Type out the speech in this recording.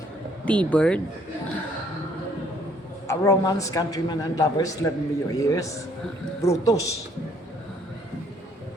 T-Bird. Romans, countrymen, and lovers, lend me your ears. Brutus.